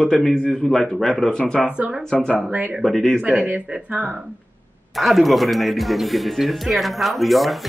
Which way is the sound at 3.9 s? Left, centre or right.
Right.